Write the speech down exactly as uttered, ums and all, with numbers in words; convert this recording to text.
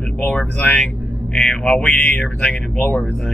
Just blow everything, and I weed eat everything and then blow everything.